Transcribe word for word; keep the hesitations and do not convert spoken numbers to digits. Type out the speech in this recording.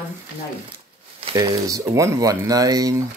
Nine. Is one one nine.